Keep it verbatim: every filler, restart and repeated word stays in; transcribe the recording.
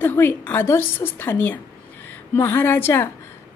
ହୋଇ ଆଦର୍ଶ ସ୍ଥାନୀୟା। ମହାରାଜା।